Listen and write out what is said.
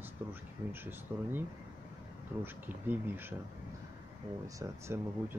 Трошки в іншій стороні, трошки лівіше. Ось, а це, мабуть,